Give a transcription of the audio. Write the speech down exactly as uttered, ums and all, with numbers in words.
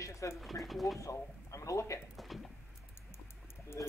Says it's pretty cool, so I'm gonna look at it.